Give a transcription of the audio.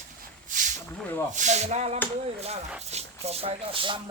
พูดเลยว่า ได้เวลาลำเลยเวลาละต่อไปก็ลำ